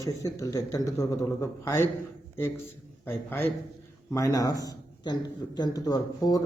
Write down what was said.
বসেছি। তাহলে 10 টু কত হলো তো? 5 x by 5 minus 10 to the power 4।